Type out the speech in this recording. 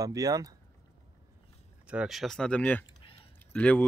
Ламбиан. Так, сейчас надо мне левую.